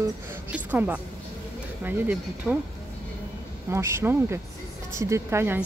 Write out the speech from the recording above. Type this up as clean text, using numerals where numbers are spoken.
jusqu'en bas. Vous voyez les boutons, manches longues, petits détails, hein.